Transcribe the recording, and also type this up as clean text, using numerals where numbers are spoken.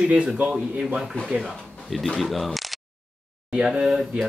3 days ago, he ate one cricket lah. He did eat lah. The other.